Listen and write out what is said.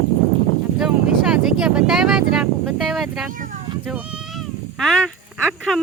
આમ જો, હું વિશાળ જગ્યા બતાવ્યા જ રાખું, બતાવ્યા જ રાખું. જો, હા, આખા.